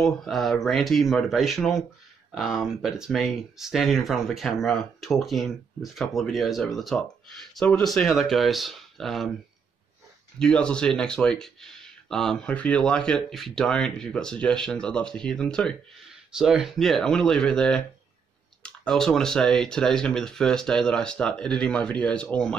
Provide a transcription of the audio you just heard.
Ranty, motivational, but it's me standing in front of the camera, talking with a couple of videos over the top. So we'll just see how that goes. You guys will see it next week. Hopefully you like it. If you don't, if you've got suggestions, I'd love to hear them too. So yeah, I'm going to leave it there. I also want to say today's going to be the first day that I start editing my videos all on my